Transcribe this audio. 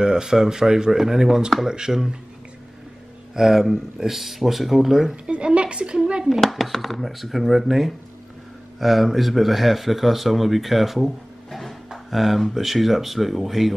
A firm favourite in anyone's collection. It's, what's it called, Lou? It's a Mexican Redknee. This is the Mexican Redknee. It's a bit of a hair flicker, so I'm going to be careful. But she's absolutely, or he